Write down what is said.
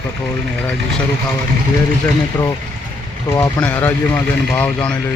કઠોળની હરાજી શરૂ થવાની તૈયારી છે મિત્રો. તો આપણે હરાજીમાં જઈને ભાવ જાણી લઈએ.